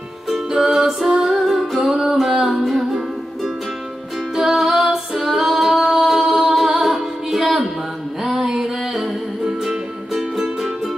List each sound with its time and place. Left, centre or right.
0.3 s music: centre
4.4 s music: centre
4.9 s female singing: centre
5.8 s music: centre